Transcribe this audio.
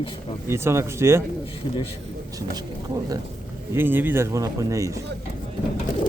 I co ona kosztuje? 30. 3 dyszki. Kurde. Jej nie widać, bo ona powinna iść.